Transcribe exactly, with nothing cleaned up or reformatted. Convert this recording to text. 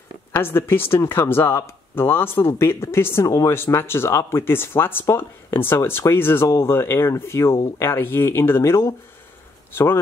As the piston comes up, the last little bit, the piston almost matches up with this flat spot, and so it squeezes all the air and fuel out of here into the middle. So what I'm